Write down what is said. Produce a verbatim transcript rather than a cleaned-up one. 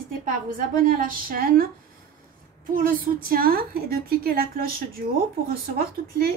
N'hésitez pas à vous abonner à la chaîne pour le soutien et de cliquer la cloche du haut pour recevoir toutes les